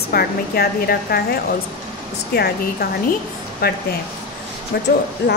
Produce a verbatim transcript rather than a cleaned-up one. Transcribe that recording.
Part में क्या दे रखा है और उसके आगे की कहानी पढ़ते हैं। बच्चों।